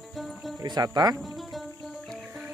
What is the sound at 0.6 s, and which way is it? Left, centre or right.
Speech, right.